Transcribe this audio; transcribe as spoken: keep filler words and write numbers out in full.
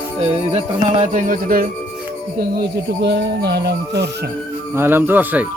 ഇത് എത്ര നാളായ തെങ്ങ് വെച്ചിട്ട്? തെങ്ങ് വെച്ചിട്ട് ഇപ്പോൾ നാലാമത്തെ വർഷം. നാലാമത്തെ വർഷമായി.